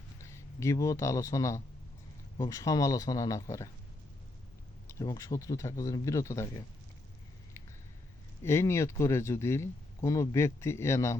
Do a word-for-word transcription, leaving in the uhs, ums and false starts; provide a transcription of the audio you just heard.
গীবত আলোচনা এবং সমালোচনা না করে এবং শত্রু থাকার জন্য বিরত থাকে, এই নিয়ত করে যদি কোনো ব্যক্তি এ নাম।